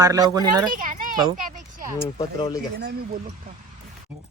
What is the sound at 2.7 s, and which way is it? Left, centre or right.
Speech, right.